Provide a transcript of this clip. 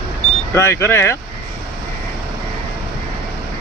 Try કરે છે.